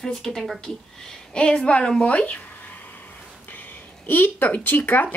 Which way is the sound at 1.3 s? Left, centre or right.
Centre.